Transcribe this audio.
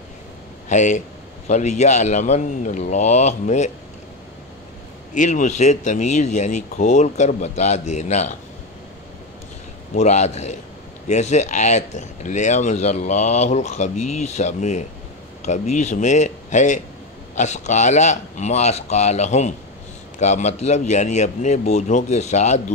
है। फ़लियअलमन्नल्लाह में इल्म से तमीज़ यानी खोल कर बता देना मुराद है। जैसे आयत लियमिज़ल्लाहुल खबीस में है अस्क़ाला मा अस्क़ालहुम का मतलब यानी अपने बोझों के साथ।